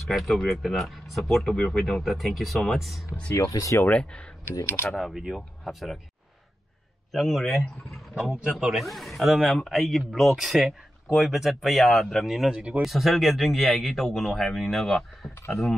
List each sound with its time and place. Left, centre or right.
0.0 s speech: centre
3.3 s speech: left
3.9 s speech: centre
4.8 s speech: centre
7.1 s speech: centre
8.2 s speech: centre
12.5 s speech: centre
12.8 s speech: centre